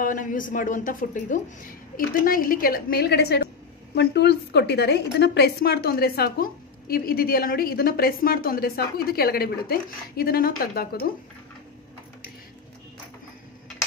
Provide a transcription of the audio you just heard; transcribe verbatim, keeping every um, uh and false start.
ನಾವು ಯೂಸ್ ಮಾಡುವಂಥ ಫುಟ್ ಇದು. ಇದನ್ನು ಇಲ್ಲಿ ಕೆಳ ಮೇಲ್ಗಡೆ ಸೈಡ್ ಒಂದು ಟೂಲ್ಸ್ ಕೊಟ್ಟಿದ್ದಾರೆ. ಇದನ್ನು ಪ್ರೆಸ್ ಮಾಡ್ತು ಅಂದರೆ ಸಾಕು, ಇದಿದೆಯಲ್ಲ ನೋಡಿ, ಇದನ್ನು ಪ್ರೆಸ್ ಮಾಡ್ತು ಅಂದರೆ ಸಾಕು, ಇದು ಕೆಳಗಡೆ ಬೀಳುತ್ತೆ. ಇದನ್ನು ನಾವು ತೆಗ್ದಾಕೋದು.